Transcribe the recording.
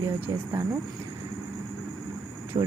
చేస్తాను.